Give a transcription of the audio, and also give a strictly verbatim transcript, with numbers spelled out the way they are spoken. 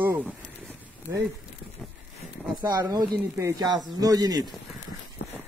Vezi? Aseară nu au venit pe aici, astăzi nu au venit.